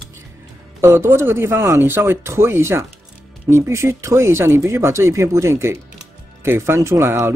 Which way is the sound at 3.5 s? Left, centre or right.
Right.